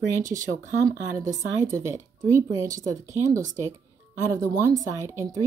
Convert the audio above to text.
Branches shall come out of the sides of it, 3 branches of the candlestick out of the one side, and 3